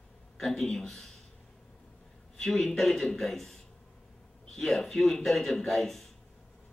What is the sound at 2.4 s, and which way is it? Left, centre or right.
A man's voice, centre.